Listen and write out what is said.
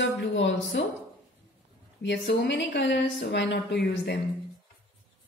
Of blue also. We have so many colors, so why not to use them?